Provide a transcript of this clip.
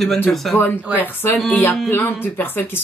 De bonnes personnes. Bonnes personnes. Et il y a plein de personnes qui sont